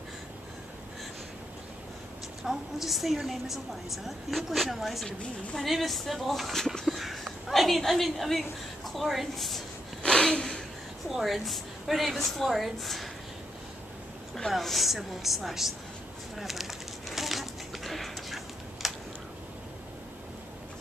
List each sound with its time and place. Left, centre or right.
2.4 s a woman's voice: centre
5.0 s a woman's voice: centre
6.9 s a woman's voice: centre
10.0 s gasp: centre
11.1 s a woman's voice: centre
14.5 s a woman's voice: centre
16.3 s a sound: centre